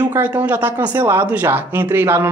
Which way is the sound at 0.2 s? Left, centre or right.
Right.